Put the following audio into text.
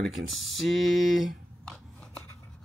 You can see.